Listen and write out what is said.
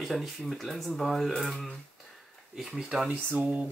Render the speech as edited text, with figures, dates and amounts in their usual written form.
Ich ja nicht viel mit Lensenwahl, ich mich da nicht so